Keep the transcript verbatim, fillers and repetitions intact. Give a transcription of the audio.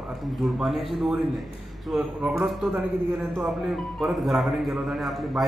हातूंत झुडपांनी अशें दवरिल्लें. सो रोखडोच तो ताणें कितें केलें, तो आपले परत घरा कडेन गेलो, ताणें आपली बायल.